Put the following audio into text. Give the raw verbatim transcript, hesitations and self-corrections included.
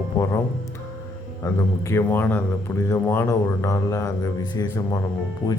போகிறோம். அந்த முக்கியமான அந்த புனிதமான ஒரு நாளில் அங்கே விசேஷமாக நம்ம பூஜை.